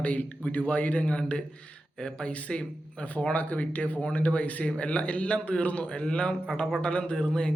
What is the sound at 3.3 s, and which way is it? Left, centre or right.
A man's voice, left.